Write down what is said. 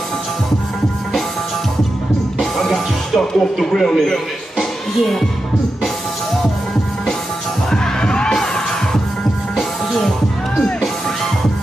I got you stuck off the realness. Yeah. Yeah.